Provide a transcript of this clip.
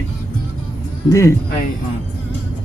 Hindi. Ay, oh.